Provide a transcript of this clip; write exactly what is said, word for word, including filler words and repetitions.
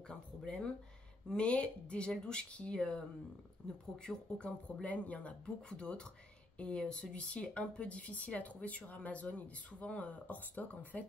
Aucun problème. Mais des gels douche qui euh, ne procurent aucun problème, il y en a beaucoup d'autres. Et euh, celui-ci est un peu difficile à trouver sur Amazon, il est souvent euh, hors stock en fait.